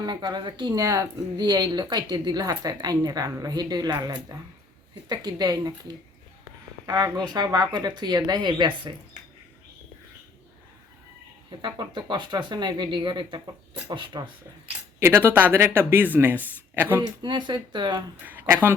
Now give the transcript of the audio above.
মনে করে যে কিনে দিয়ে আইলো, কাইটে দিল, হাতে আইনে রানলো, সেটা হইলো আলাদা। সেটা কি দেয় নাকি? তারা গোসা বা করে থুইয়ে দেয়, হে বেচে। এটা করতে কষ্ট আছে না, বেডি করে এটা করতে কষ্ট আছে। এটা তো তাদের একটা বিজনেস এখন। বিজনেস তো। এখন।